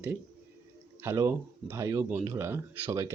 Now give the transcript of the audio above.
Hello ভাই ও বন্ধুরা, সবাইকে।